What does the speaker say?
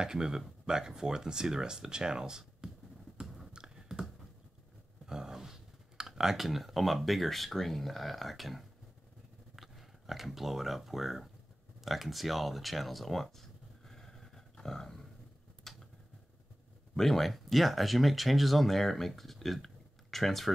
I can move it back and forth and see the rest of the channels. I can, on my bigger screen, I can blow it up where I can see all the channels at once. But anyway, yeah, as you make changes on there, it transfers.